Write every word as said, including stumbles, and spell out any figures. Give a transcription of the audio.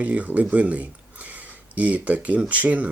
Глибини. І таким чином.